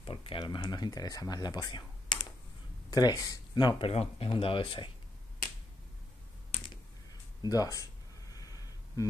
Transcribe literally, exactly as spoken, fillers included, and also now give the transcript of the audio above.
Porque a lo mejor nos interesa más la poción. tres. No, perdón, es un dado de seis. dos.